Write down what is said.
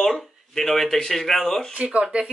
De 96 grados. Chicos,